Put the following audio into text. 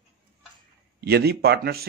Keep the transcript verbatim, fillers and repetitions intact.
यदि पार्टनरशिप।